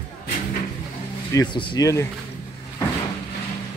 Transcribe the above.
Пиццу съели.